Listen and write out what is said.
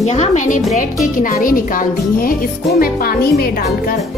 यहाँ मैंने ब्रेड के किनारे निकाल दी हैं। इसको मैं पानी में डालकर